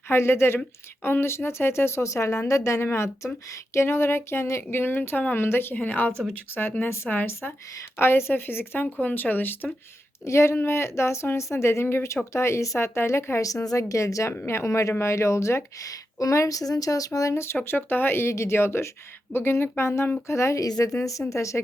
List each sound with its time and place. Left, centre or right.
0.1 s a woman's voice: left
2.8 s a woman's voice: left
9.0 s a woman's voice: left
10.2 s speech: left
13.4 s a woman's voice: left
14.3 s speech: left
15.9 s a woman's voice: left
17.1 s speech: left
17.6 s speech: left
20.6 s a woman's voice: left